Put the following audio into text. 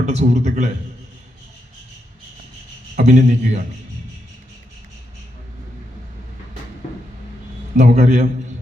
സുഹൃത്തുക്കളെ അഭിനന്ദിക്കുകയാണ്. നമുക്കറിയാം,